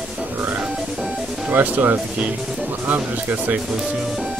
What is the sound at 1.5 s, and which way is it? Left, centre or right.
Speech, right.